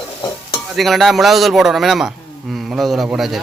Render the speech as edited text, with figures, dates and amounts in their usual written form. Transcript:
பார்த்தீங்களா, மிளகுத்தூள் போடணும் என்னம்மா? மிளகுத்தூளை போட்டாச்சு.